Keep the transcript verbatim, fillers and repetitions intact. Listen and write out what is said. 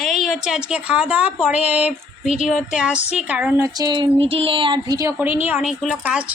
এই হচ্ছে আজকে খাওয়া দাওয়া। পরে ভিডিওতে আসছি, কারণ হচ্ছে মিডিলে আর ভিডিও করিনি, অনেকগুলো কাজ।